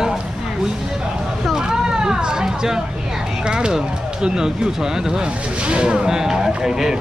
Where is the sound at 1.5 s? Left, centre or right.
Centre.